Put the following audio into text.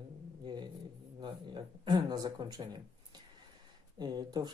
Na zakończenie. To